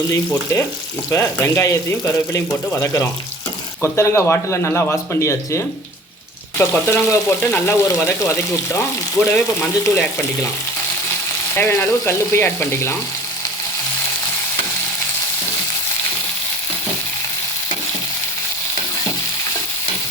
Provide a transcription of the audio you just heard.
உளுந்தையும் போட்டு இப்போ வெங்காயத்தையும் கருவேப்பிலையும் போட்டு வதக்குறோம். கொத்தரங்காய் வாட்டரில் நல்லா வாஷ் பண்ணியாச்சு. இப்போ கொத்தரங்காய் போட்டு நல்லா ஒரு வதக்கு வதக்கி விட்டோம். கூடவே இப்போ மஞ்சத்தூள் ஆட் பண்ணிக்கலாம். தேவையான அளவு கல்லுப்பையும் ஆட் பண்ணிக்கலாம்.